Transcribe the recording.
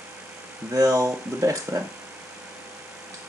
Wel de bergtram.